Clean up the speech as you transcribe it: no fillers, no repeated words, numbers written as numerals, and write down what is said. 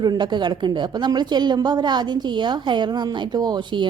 ഉരുണ്ടൊക്കെ കിടക്കുന്നുണ്ട്. അപ്പോൾ നമ്മൾ ചെല്ലുമ്പോൾ അവരാദ്യം ചെയ്യുക ഹെയർ നന്നായിട്ട് വാഷ് ചെയ്യുക.